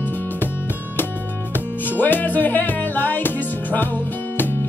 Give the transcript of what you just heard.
She wears her hair like it's a crown.